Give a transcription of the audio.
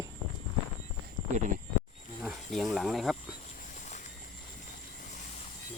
เปิดได้ไหม เรียงหลังเลยครับ